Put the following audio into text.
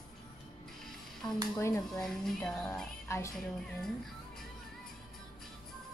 I'm going to blend the eyeshadow again.